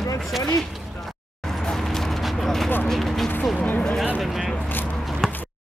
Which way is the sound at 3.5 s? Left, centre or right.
Left.